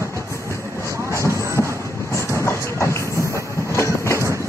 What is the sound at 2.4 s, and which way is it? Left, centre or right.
Train, left.